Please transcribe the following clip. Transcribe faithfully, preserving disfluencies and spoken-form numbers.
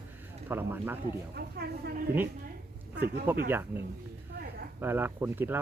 ทรมานมากทีเดียว ทีนี้ สิ่งที่พบอีกอย่างหนึ่ง เวลาคนกินเหล้า